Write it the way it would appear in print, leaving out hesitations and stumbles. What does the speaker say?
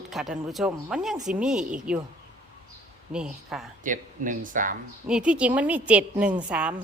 ค่ะท่านผู้ชม มันยังสิมีอีกอยู่ นี่ค่ะ 713 นี่ที่จริงมันมี713